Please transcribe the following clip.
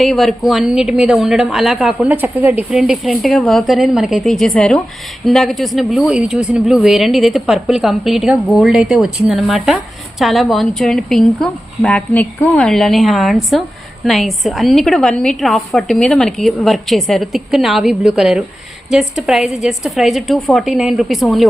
Work అన్నిటి మీద ఉండడం అలా కాకుండా చక్కగా డిఫరెంట్ డిఫరెంట్గా వర్క్ అనేది మనకైతే ఇచ్చేసారు. ఇందాక చూసిన బ్లూ, ఇది చూసిన బ్లూ వేరండి. ఇదైతే పర్పుల్, కంప్లీట్గా గోల్డ్ అయితే వచ్చిందనమాట. చాలా బాగుంది చూడండి. Pink back neck, అలానే హ్యాండ్స్ నైస్. అన్ని కూడా 1 మీటర్ హాఫ్ పట్టు మీద మనకి వర్క్ చేశారు. Thick navy blue colour. Just price ₹249 only.